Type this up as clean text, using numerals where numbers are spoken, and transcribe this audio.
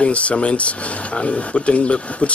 Cement and put.